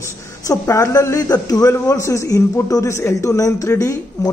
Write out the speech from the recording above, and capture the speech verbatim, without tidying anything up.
So parallelly the twelve volts is input to this L two nine three D.